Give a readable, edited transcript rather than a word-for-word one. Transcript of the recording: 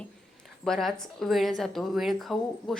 बराच वेळ जातो, वेळखाऊ गोष्ट.